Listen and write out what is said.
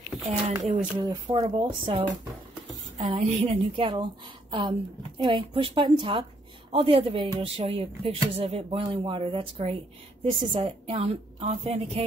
And it was really affordable, so, and I need a new kettle. Anyway, push button top. All the other videos show you pictures of it boiling water. That's great. This is a on-off indicator.